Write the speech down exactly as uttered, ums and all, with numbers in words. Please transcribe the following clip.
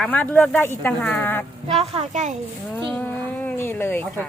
ามารถเลือกได้อีกต่างหาก เราขาไก่ อืมนี่เลยค่ะ